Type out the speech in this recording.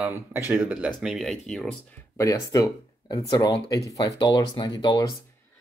Actually a little bit less, maybe 80 euros. But yeah, still, it's around $85, $90.